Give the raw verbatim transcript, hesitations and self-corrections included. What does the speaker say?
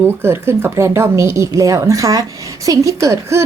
เกิดขึ้นกับแรนดอมนี้อีกแล้วนะคะ สิ่งที่เกิดขึ้น